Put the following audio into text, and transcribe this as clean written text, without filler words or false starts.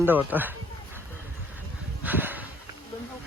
होता.